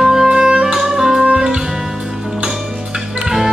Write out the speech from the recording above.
(no speech)